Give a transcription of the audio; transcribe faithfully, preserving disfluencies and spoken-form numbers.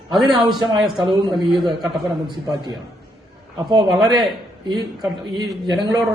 അതിനാവശ്യമായ സ്ഥലവും നൽകിയത് കട്ടപ്പന മുനിസിപ്പാലിറ്റിയാണ്. അപ്പോൾ വളരെ ഈ ഈ ജനങ്ങളോട്.